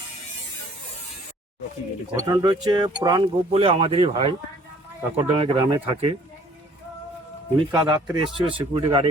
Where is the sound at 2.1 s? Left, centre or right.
Centre.